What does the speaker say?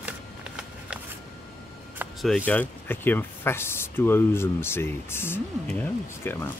So there you go, Echium fastuosum seeds. Yeah, let's get them out.